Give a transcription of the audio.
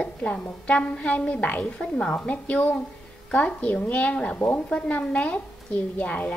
Là 127,1 m², có chiều ngang là 4,5 m, chiều dài là.